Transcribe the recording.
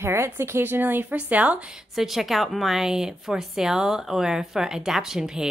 Parrots occasionally for sale, so check out my for sale or for adoption page.